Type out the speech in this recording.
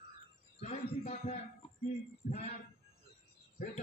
जाहिर सी बात है कि फायर।